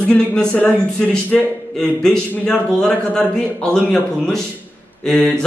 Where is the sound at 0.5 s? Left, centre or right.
Left.